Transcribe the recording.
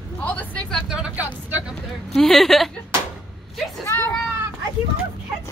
All the sticks I've thrown have gotten stuck up there. Jesus Christ. I keep almost catching.